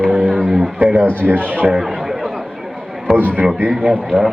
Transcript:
Teraz jeszcze pozdrowienia dla